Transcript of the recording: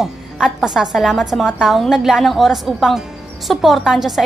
At pasasalamat sa mga taong naglaan ng oras upang suportahan siya sa